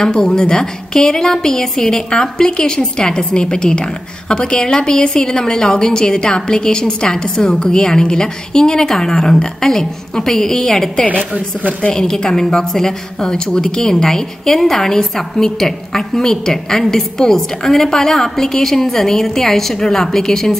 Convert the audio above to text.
പോകുന്നത് കേരള PSCയുടെ ആപ്ലിക്കേഷൻ സ്റ്റാറ്റസിനെ പറ്റിയിട്ടാണ്. അപ്പോൾ കേരള PSCയിൽ നമ്മൾ ലോഗിൻ ചെയ്തിട്ട് ആപ്ലിക്കേഷൻ സ്റ്റാറ്റസ് നോക്കുകയാണെങ്കിൽ ഇങ്ങനെ കാണാറുണ്ട് അല്ലേ? അപ്പോൾ ഈ അടുത്തിടെ ഒരു സുഹൃത്ത് എനിക്ക് കമന്റ് ബോക്സിൽ ചോദിക്കുകയുണ്ടായി, എന്താണ് ഈ submitted, admitted and disposed, അങ്ങനെ പല ആപ്ലിക്കേഷൻസ് നേരത്തെ അയച്ചിട്ടുള്ള ആപ്ലിക്കേഷൻസ്.